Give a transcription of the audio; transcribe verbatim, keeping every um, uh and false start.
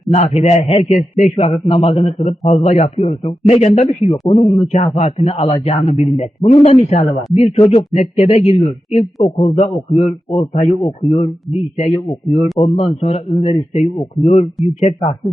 Nafile, herkes beş vakit namazını kılıp fazla yapıyorsun. Meydanda bir şey yok. Onun mükafatını alacağını bilmek. Bunun da misali var. Bir çocuk mektebe giriyor. İlk okulda okuyor, ortayı okuyor, liseyi okuyor, ondan sonra üniversiteyi okuyor, yüksek tahsil.